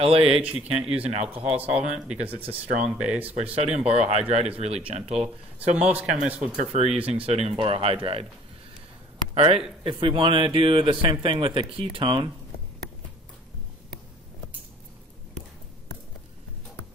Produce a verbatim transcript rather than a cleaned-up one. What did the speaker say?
L A H, you can't use an alcohol solvent because it's a strong base, where sodium borohydride is really gentle. So most chemists would prefer using sodium borohydride. All right, if we want to do the same thing with a ketone,